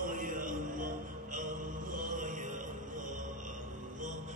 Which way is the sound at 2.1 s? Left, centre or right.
Right.